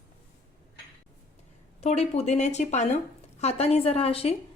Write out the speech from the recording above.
थोडी पुदिन्याची पानं हाताने जरा अशी.